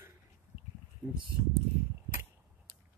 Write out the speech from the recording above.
It's.